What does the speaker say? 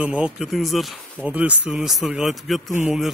Алып кетиңиздер. Адрести мен сиздерге айтып кеттим, номер.